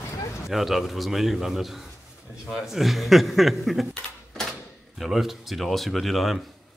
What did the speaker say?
Ja, David, wo sind wir hier gelandet? Ich weiß es nicht. Ja, läuft. Sieht doch aus wie bei dir daheim.